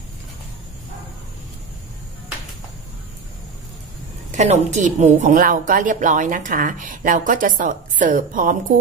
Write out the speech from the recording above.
ขนมจีบหมูของเราก็เรียบร้อยนะคะเราก็จะเสิร์ฟพร้อมคู่